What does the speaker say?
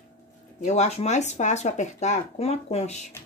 Eu acho mais fácil apertar com a concha.